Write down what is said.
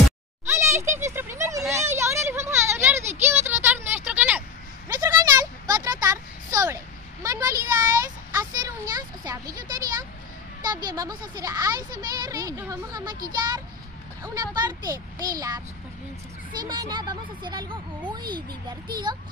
Hola, este es nuestro primer video y ahora les vamos a hablar de qué va a tratar nuestro canal. Nuestro canal va a tratar sobre manualidades, hacer uñas, o sea, billutería. También vamos a hacer ASMR, nos vamos a maquillar. Una parte de la semana vamos a hacer algo muy divertido.